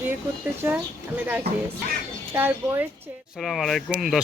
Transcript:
বিয়ে করতে চায়, আমি রাজি আছি। তার বউয়ের চেয়ে। আসসালামু আলাইকুম।